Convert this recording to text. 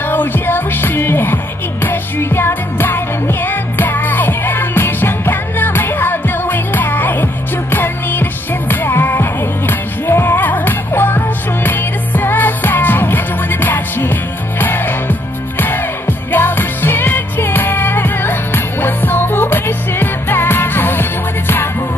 这不是一个需要等待的年代。你想看到美好的未来，就看你的现在。Yeah，画出你的色彩，请看着我的表情，告诉世界，我从不会失败。跟着我的脚步。